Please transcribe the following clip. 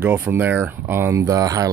Go from there on the high.